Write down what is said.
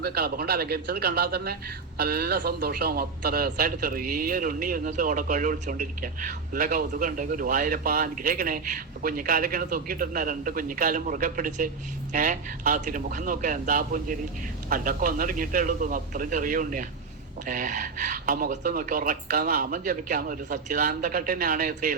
കളഭം കൊണ്ട് അലങ്കരിച്ചത് കണ്ടാൽ തന്നെ നല്ല സന്തോഷവും. അത്ര രസമായിട്ട് ചെറിയൊരു ഉണ്ണി ഇരുന്നിട്ട് ഓടക്കുഴൽ വിളിച്ചുകൊണ്ടിരിക്കുക. നല്ല കൗതുകമുണ്ട്. ഗുരുവായൂരപ്പ അനുഗ്രഹിക്കണേ. കുഞ്ഞിക്കാലൊക്കെയാണ് തൂക്കിയിട്ടിരുന്ന രണ്ട് കുഞ്ഞിക്കാലം മുറുകെ പിടിച്ച് ആ തിരുമുഖം നോക്കുക, എന്താ പുഞ്ചിരി. പല്ലൊക്കെ ഒന്നിറങ്ങിയിട്ടേ ഉള്ളൂ തോന്നുന്നു, അത്രയും ചെറിയ ഉണ്ണിയാ. ആ മുഖത്ത് നോക്കി ഉറക്ക നാമം ജപിക്കാം. ഒരു സച്ചിദാനന്ദ കട്ടിനാണ് ശ്രീ.